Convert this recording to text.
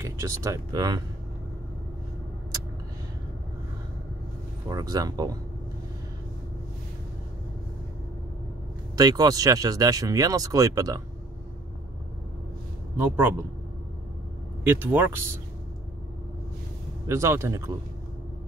Okay, just type, for example, Taikos 61 Klaipėda. No problem. It works without any clue.